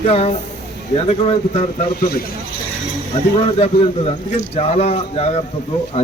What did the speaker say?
ఇంకా వెనక వైపు తడుతుంది, అది కూడా దెబ్బతింటుంది. అందుకని చాలా జాగ్రత్తతో.